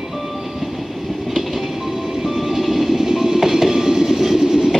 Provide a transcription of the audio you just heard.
(no speech)